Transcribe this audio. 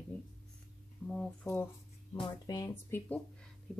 More for more advanced people, people.